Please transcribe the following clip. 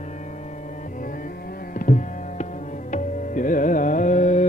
Yeah.